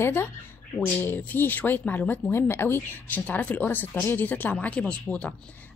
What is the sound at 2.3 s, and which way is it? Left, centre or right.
Speech, left.